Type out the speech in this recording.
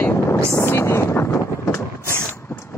Синий.